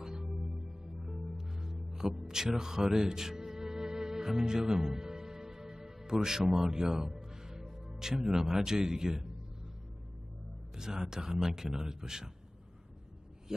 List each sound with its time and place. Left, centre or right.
0.0 s music: centre
6.5 s a man's voice: right
10.8 s speech: centre